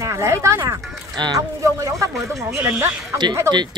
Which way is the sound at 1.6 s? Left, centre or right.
Right.